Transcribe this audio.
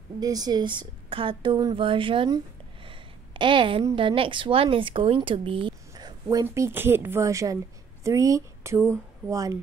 This is cartoon version. And the next one is going to be Wimpy Kid version. 3, 2, 1.